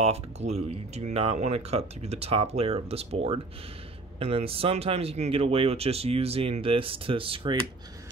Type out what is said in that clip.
Glue. You do not want to cut through the top layer of this board. And then sometimes you can get away with just using this to scrape.